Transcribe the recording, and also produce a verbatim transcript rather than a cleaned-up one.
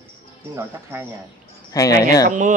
Tiến độ chắc hai ngày. Hai ngày ha. Không mưa.